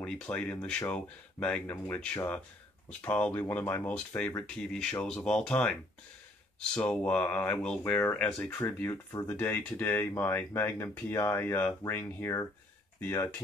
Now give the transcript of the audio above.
When he played in the show Magnum, which was probably one of my most favorite TV shows of all time. So I will wear as a tribute for the day today my Magnum PI ring here, the